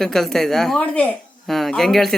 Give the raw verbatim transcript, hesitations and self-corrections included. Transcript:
ಕಲ್ತಾ ಇದ್ದ? ನೋಡ್ದೆ. ಹಾ, ಹೆಂಗ್ ಹೇಳ್ತಿದ್ದ?